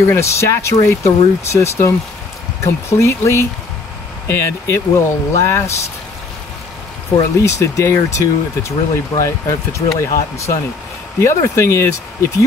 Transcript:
You're going to saturate the root system completely, and it will last for at least a day or two if it's really bright, if it's really hot and sunny. The other thing is, if you